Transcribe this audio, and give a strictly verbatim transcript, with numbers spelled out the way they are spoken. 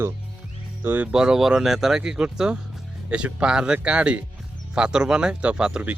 তো ওই বড় বড় নেতারা কি করতো, এসব পাহাড়ে কাড়ি পাথর বানায়, তো পাথর বিক্রি।